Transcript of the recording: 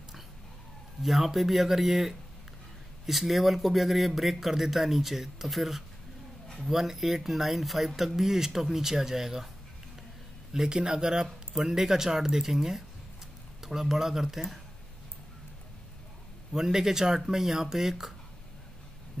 यहाँ पे भी अगर ये इस लेवल को भी अगर ये ब्रेक कर देता है नीचे तो फिर 1895 तक भी ये स्टॉक नीचे आ जाएगा। लेकिन अगर आप वनडे का चार्ट देखेंगे, थोड़ा बड़ा करते हैं, वनडे के चार्ट में यहाँ पे एक